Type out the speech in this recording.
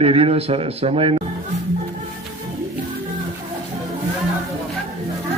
ડેરીનો સમય.